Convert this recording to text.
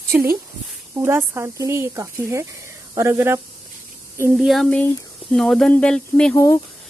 Actually पूरा साल के लिए ये काफ़ी है। और अगर आप इंडिया में नॉर्दर्न बेल्ट में हो।